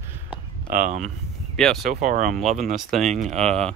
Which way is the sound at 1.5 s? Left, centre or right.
Centre.